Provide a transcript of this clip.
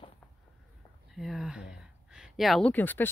Yeah. Yeah, looking